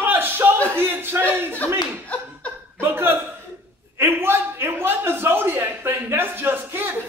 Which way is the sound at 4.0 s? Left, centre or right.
Right.